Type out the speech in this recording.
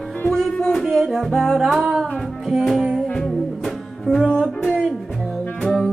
We forget about our cares, rubbing elbows.